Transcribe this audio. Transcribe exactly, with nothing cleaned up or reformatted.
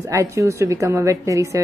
I choose to become a veterinary surgeon.